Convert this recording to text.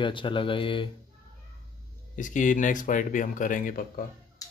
अच्छा लगा ये। इसकी नेक्स्ट फाइट भी हम करेंगे पक्का।